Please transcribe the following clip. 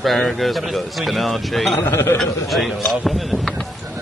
Asparagus, we've got the spinaci, we've got the chips.